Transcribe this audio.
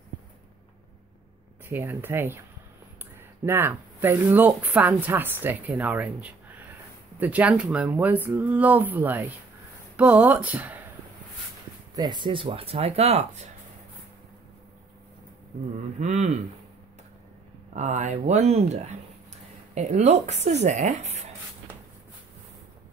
TNT. Now, they look fantastic in orange. The gentleman was lovely, but this is what I got. I wonder. It looks as if